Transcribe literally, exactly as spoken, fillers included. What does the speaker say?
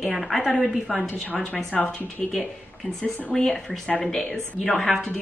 And I thought it would be fun to challenge myself to take it consistently for seven days. You don't have to do